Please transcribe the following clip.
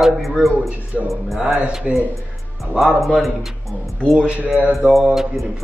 Gotta be real with yourself, man. I ain't spent a lot of money on bullshit ass dogs, getting